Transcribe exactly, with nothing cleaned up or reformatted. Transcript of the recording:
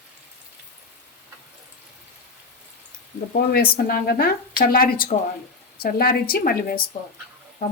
ఇంకా పోపు వేసుకున్నాం కదా, చల్లారించుకోవాలి. చల్లారించి మళ్ళీ వేసుకోవాలి.